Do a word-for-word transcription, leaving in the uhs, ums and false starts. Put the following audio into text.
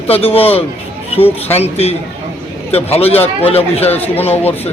তা দেবো সুখ শান্তি তে ভালো যাক পয়লা বৈশাখের শুভ নববর্ষে।